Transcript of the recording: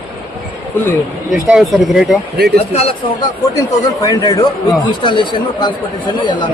Full. ಎಷ್ಟಾಗುತ್ತೆ sir ಇದು rate? Rate 14,000, 14,500 with installation, transportation ಎಲ್ಲ.